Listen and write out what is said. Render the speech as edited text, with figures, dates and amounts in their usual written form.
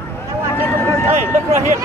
Hey, look right here.